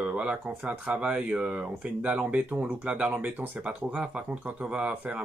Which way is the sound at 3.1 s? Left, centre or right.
Right.